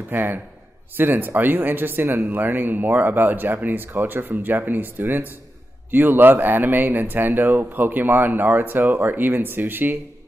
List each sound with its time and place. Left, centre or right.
0.1 s speech: right